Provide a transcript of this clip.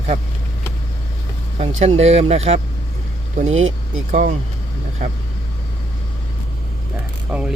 ครับ ฟังก์ชันเดิมนะครับ ตัวนี้มีกล้องนะครับ กล้อง